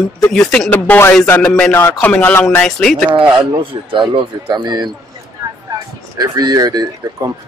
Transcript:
You think the boys and the men are coming along nicely? I love it. I love it. I mean, every year they come.